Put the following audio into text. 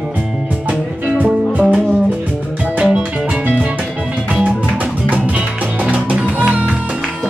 (no speech)